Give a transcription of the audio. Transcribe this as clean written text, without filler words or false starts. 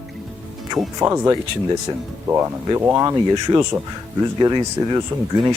Çok fazla içindesin doğanın ve o anı yaşıyorsun. Rüzgarı hissediyorsun, güneşi.